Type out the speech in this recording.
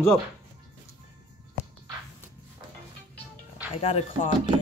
Up. I got to clock.